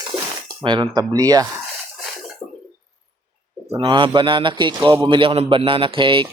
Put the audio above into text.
Mayroon tabliya. Ito na banana cake. Oh, bumili ako ng banana cake.